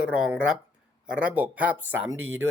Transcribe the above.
รองรับระบบภาพ 3D ด้วย